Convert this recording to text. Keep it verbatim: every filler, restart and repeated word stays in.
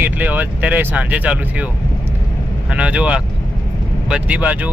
એટલે હવે અત્યારે સાંજે ચાલુ થયું. અને જો આ બધી બાજુ.